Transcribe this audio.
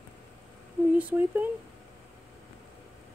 Were you sweeping?